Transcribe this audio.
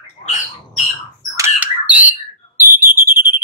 (no speech)